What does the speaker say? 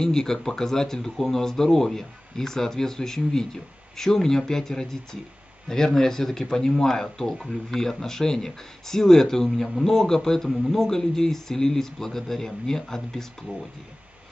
Деньги как показатель духовного здоровья и соответствующим видео. Еще у меня 5 детей. Наверное, я все-таки понимаю толк в любви и отношениях. Силы этой у меня много, поэтому много людей исцелились благодаря мне от бесплодия.